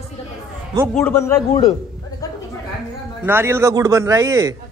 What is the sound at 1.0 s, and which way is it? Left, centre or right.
Speech, centre.